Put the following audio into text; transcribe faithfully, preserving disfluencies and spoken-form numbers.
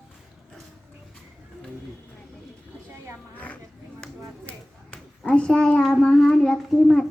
अशा या महान व्यक्तिमत्वाचे. अशा या महान व्यक्तिमत्वाचे.